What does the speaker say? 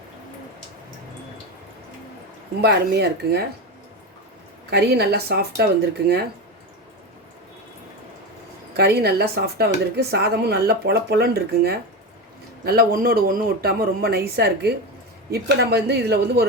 ரொம்ப அருமையாக இருக்குங்க. கறியும் நல்லா சாஃப்டாக வந்திருக்குங்க. கறி நல்லா சாஃப்டாக வந்திருக்கு. சாதமும் நல்லா பொல பொலன்னு இருக்குங்க. நல்லா ஒன்றோடு ஒன்று ஒட்டாமல் ரொம்ப நைஸாக இருக்குது. இப்போ நம்ம வந்து இதில் வந்து ஒரு